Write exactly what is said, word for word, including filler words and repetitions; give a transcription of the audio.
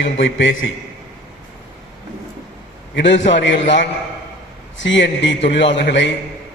போய் பேசி, இடதுசாரிகள் தான் சிஎன்டி தொழிலாளர்களை.